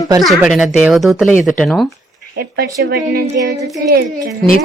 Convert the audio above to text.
ఏర్పరచబడిన దేవదూతల ఎదుటను ఏర్పరచబడిన దేవదూతల ఎదుటను. నీ.